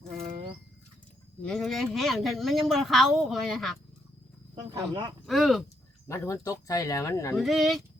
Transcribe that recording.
เออ มันยังแห้งมันยังบ่เข้าเขาไม่ได้หัก ต้องเขาเนาะ เออ มันฝนตกใช่แล้วมันนั่น มันดี